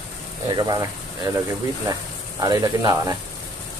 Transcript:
Đây các bạn này, đây là cái vít này, à đây là cái nở này.